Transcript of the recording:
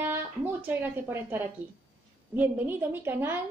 Muchas gracias por estar aquí. Bienvenido a mi canal.